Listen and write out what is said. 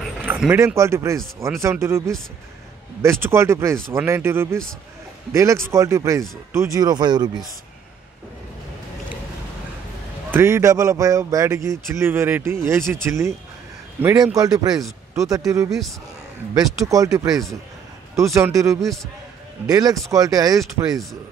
Medium quality price 170 rupees, best quality price 190 rupees, deluxe quality price 205 rupees. 355 Byadgi chilli variety AC chilli, medium quality price 230 rupees, best quality price 270 rupees, deluxe quality highest price.